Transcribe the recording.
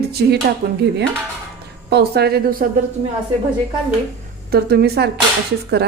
मिरचीही टाकून घेऊया. पावसाळ्याच्या दिवसात जर तुम्ही असे भजे खाल्ले तर तुम्ही सारखे असेच करा.